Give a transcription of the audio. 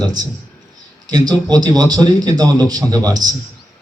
যাচ্ছে, কিন্তু প্রতি বছরই কিন্তু আমার লোক সংখ্যা বাড়ছে।